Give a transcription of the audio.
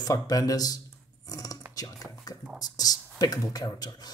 Fuck Bendis. Despicable character.